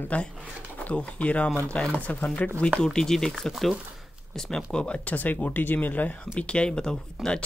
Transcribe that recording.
मिलता है। तो ये रहा मंत्रा MSF 100 with OTG, देख सकते हो, जिसमें आपको अब अच्छा सा एक OTG मिल रहा है। अभी क्या ही बताऊँ, इतना अच्छा।